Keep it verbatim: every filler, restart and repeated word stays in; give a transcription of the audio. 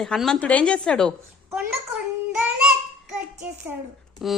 హనుమంతుడు ఏం చేస్తాడు? కొండ కొండలే ఎక్కొచ్చేసాడు.